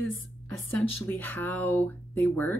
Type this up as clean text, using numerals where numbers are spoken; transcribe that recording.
Is essentially how they work.